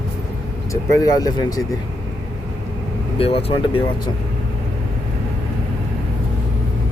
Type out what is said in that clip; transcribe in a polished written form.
చెప్పేది కాదులే ఫ్రెండ్స్, ఇది బేవత్సం అంటే బేవత్సం.